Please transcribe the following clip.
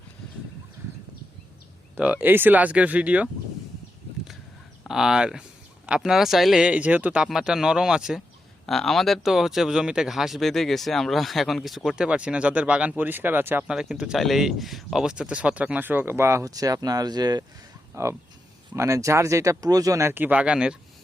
তো এই ছিল আজকের ভিডিও। আর আপনারা চাইলে, যেহেতু তাপমাত্রা নরম আছে, আমাদের তো হচ্ছে জমিতে ঘাস বেঁধে গেছে, আমরা এখন কিছু করতে পারছি না। যাদের বাগান পরিষ্কার আছে আপনারা কিন্তু চাইলে এই অবস্থাতে ছত্রাকনাশক বা হচ্ছে আপনার যে মানে যার যেটা প্রয়োজন আর কি বাগানের।